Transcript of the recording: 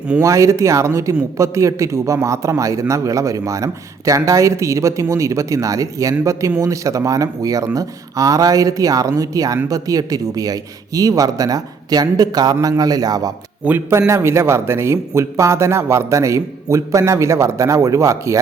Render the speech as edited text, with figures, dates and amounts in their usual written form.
3638 രൂപ മാത്രമായിരുന്ന വിള വരുമാനം 2023-24-ൽ 83% ഉയർന്ന് 6658 രൂപയായി. ഈ വർധന രണ്ട് കാരണങ്ങളാലാവാം: ഉൽപ്പന്ന വില വർധനയും ഉൽപ്പാദന വർധനയും. ഉൽപ്പന്ന വില വർധന ഒഴിവാക്കിയാൽ.